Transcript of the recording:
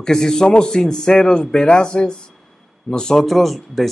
Porque si somos sinceros, veraces, nosotros